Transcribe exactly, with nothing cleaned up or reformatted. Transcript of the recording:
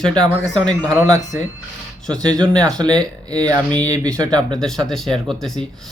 বিষয়টা আমার কাছে অনেক ভালো লাগছে। সো সেই জন্যে আসলে আমি এই বিষয়টা আপনাদের সাথে শেয়ার করতেছি।